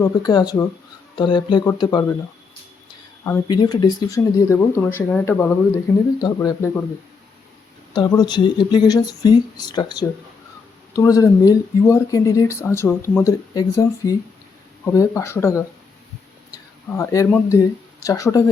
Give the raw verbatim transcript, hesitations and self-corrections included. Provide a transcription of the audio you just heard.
অপেক্ষায় আছো, তারা অ্যাপ্লাই করতে পারবে না। আমি পিডিএফটা ডিসক্রিপশনে দিয়ে দেবো, তোমরা সেখানে একটা ভালোভাবে দেখে নেবে, তারপরে অ্যাপ্লাই করবে। তারপর হচ্ছে application fee structure. তোমরা যারা mail UR candidates আছো, তোমাদের এক্সাম ফি হবে পাঁচশো টাকা, আর এর মধ্যে চারশো টাকা।